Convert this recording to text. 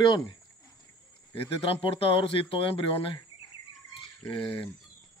Este transportadorcito de embriones.